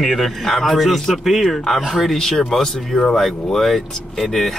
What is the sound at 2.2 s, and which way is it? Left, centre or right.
Speech, centre.